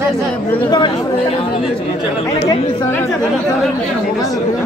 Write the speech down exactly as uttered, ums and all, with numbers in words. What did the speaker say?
ఎన్నిసార్లు ఎన్నిసార్లు.